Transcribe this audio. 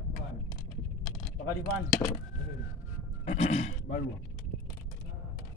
Pakati pani. Baluwa.